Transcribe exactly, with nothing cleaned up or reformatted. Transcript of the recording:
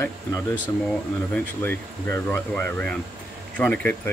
And I'll do some more, and then eventually we'll go right the way around. Trying to keep